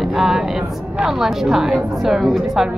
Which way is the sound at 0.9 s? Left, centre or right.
Centre.